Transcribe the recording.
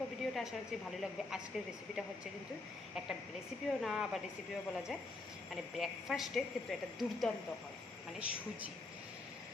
ভিডিওটা আশা করছি ভালো লাগবে। আজকের রেসিপিটা হচ্ছে কিন্তু একটা রেসিপিও না, আবার রেসিপিও বলা যায়, মানে ব্রেকফাস্টে কিন্তু এটা দুর্দান্ত হয়, মানে সুজি।